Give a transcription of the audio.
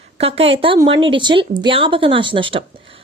കക്കയത്ത് മണ്ണിടിച്ചിൽ, വ്യാപക നാശനഷ്ടം.